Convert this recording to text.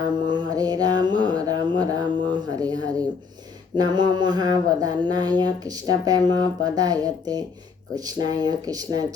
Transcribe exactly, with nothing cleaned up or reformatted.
Hare Ram Ram Ram Hare Hare. নমো মহাবদান্নায় কৃষ্ণপ্রেম পদায়তে কৃষ্ণায় কৃষ্ণ।